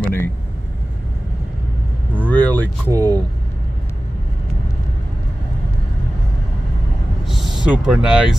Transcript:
Really cool. Super nice.